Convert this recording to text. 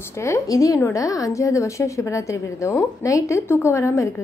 இது என்னோட 5வது வருஷம் சிவராத்திரி விரதம். நைட்டு தூக்கம் வராமல் இருக்கிறது.